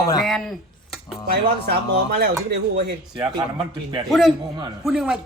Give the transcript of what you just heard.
แมน ไปวังสามหมอมาแล้วถึงได้ฮู้ว่าเห็ด เสียค่าน้ำมันเป็น8 ผู้หนึง ชั่วโมงมาเลย ผู้หนึงว่า